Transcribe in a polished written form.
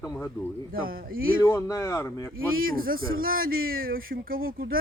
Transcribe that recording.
Году. Их там миллионная армия. И их Квантунская. Засылали, в общем, кого куда.